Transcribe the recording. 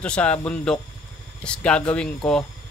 Sa bundok is gagawin ko.